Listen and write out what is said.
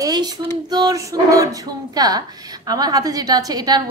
এই সুন্দর সুন্দর ঝুমকা আমার হাতে যেটা আছে, এটার